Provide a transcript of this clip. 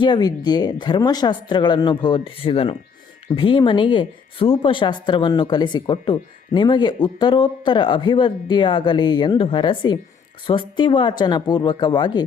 ವಿದ್ಯೆ ಧರ್ಮಶಾಸ್ತ್ರಗಳನ್ನು ಬೋಧಿಸಿದನು. ಭೀಮನಿಗೆ ಸೂಪಶಾಸ್ತ್ರವನ್ನು ಕಲಿಸಿಕೊಟ್ಟು ನಿಮಗೆ ಉತ್ತರೋತ್ತರ ಅಭಿವೃದ್ಧಿಯಾಗಲಿ ಎಂದು ಹರಸಿ ಸ್ವಸ್ತಿವಾಚನ ಪೂರ್ವಕವಾಗಿ.